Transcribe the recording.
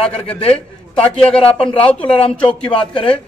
करके दे, ताकि अगर अपन राव तुलाराम चौक की बात करें।